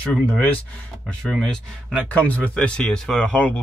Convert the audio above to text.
Shroom there is, or shroom is, and it comes with this here. It's for a horrible